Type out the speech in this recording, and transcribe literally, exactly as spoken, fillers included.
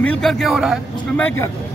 मिल करके हो रहा है, उसमें मैं क्या करूं?